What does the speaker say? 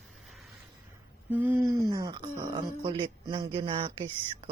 Nako, ang kulit ng Junakis ko.